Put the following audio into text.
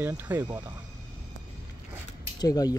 人退过的。这个以。